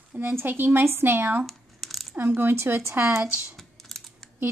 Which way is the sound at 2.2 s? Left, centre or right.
Right.